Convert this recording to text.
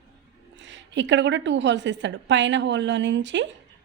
ఇక్కడ కూడా 2 హోల్స్ ఇస్తాడు. పైన హోల్లో నుంచి.